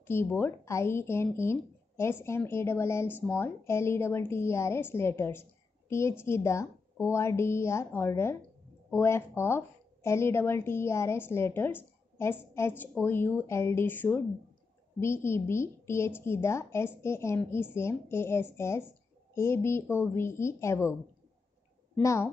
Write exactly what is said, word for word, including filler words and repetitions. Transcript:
Keyboard, I N in, S M A L L small, L E T T E R S letters, T H E the, O R D E R order, O F off, L E T T E R S letters, S H O U L D should, B E B T H E the, S A M E same, A S S, A B O V E above. Now.